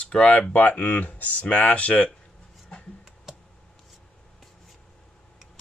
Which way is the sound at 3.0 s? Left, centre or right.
Centre.